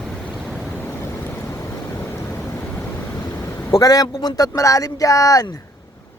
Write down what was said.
Huwag ka na yan pumunta't malalim dyan.